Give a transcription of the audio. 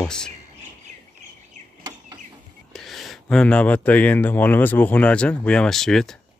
Mana navbatdagi endi molimiz bu xunajin, bu ham shved.